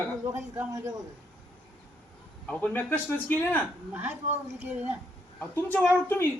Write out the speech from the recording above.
लोकांची काम केलं होतं. अहो, पण मी कष्टच केले ना. महाच वावर केले ना. अहो, तुमच्या वावर तुम्ही.